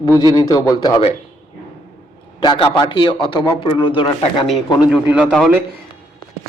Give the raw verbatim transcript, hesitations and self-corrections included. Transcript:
বুঝে নিতেও বলতে হবে। টাকা পাঠিয়ে অথবা প্রণোদনার টাকা নিয়ে কোনো জটিলতা হলে।